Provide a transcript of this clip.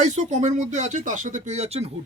প্রাইসও কমের মধ্যে আছে, তার সাথে পেয়ে যাচ্ছেন হুড।